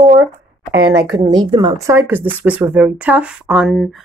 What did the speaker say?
And I couldn't leave them outside because the Swiss were very tough on